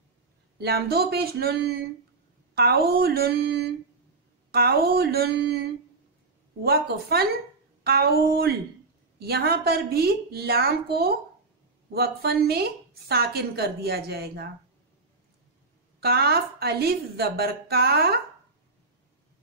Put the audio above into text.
लाम दो पेश लुन, कौलुन, कौलुन। वक्फन कौल, यहाँ पर भी लाम को वक्फन में साकिन कर दिया जाएगा। काफ अलिफ ज़बर का।